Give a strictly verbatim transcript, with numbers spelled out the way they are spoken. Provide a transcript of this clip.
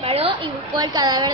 Paró y buscó el cadáver.